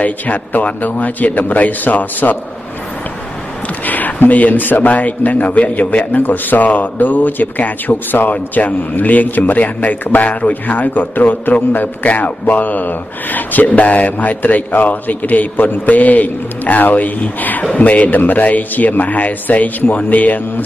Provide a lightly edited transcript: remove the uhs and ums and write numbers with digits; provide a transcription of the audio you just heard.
ឆាតននោះជាដំរីសសុទ្ធ មានស្បែកនិងអវយវៈនឹងក៏សដូចជាផ្កាឈូកសអញ្ចឹង លាងជំរះនៅក្បាលរួចហើយ ក៏ទ្រទ្រង់នៅផ្កាឧបលជាដើម ហើយត្រេកអររីករាយពន់ពេក ឲ្យមេដំរីជាមហេសីឈ្មោះនាង។